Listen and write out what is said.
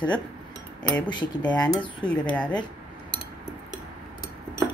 Bu şekilde yani suyla beraber.